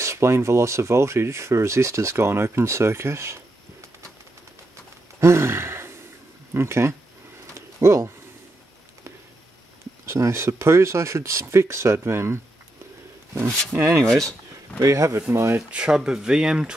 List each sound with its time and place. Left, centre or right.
0.0 s speech: right
5.2 s sigh: right
6.5 s speech: right
7.5 s a sound: right
10.0 s speech: right
13.7 s speech: right
14.8 s speech: right
15.7 s speech: centre